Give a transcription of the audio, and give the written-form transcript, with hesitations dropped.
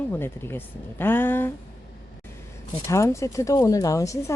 보내드리겠습니다. 네, 다음 세트도 오늘 나온 신상.